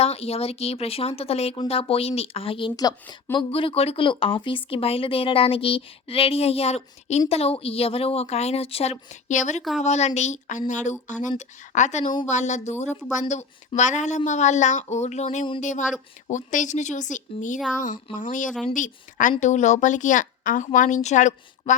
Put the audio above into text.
ఎవరికీ ప్రశాంతత లేకుండా పోయింది ఆ ఇంట్లో. ముగ్గురు కొడుకులు ఆఫీస్కి బయలుదేరడానికి రెడీ అయ్యారు. ఇంతలో ఎవరో ఒక ఆయన వచ్చారు. ఎవరు కావాలండి అన్నాడు అనంత్. అతను వాళ్ళ దూరపు బంధువు. వరాలమ్మ వాళ్ళ ఊర్లోనే ఉండేవాడు. ఉత్తేజ్ను చూసి మీరా మామయ్య రండి అంటూ లోపలికి ఆహ్వానించాడు.